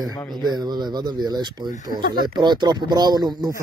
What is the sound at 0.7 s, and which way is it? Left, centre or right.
Speech, right.